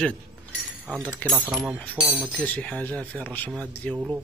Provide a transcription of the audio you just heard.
جد. عند ال culasse راه ما محفور ما حتى شي حاجة، فيه الرشمات ديالو.